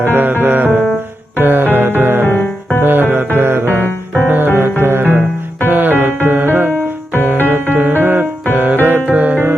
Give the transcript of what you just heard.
(no speech)